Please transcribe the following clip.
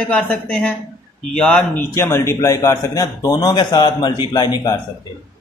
कर सकते हैं या नीचे मल्टीप्लाई कर सकते हैं, दोनों के साथ मल्टीप्लाई नहीं कर सकते।